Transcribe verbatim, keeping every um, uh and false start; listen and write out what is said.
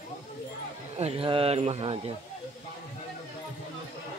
Har Har Mahadev.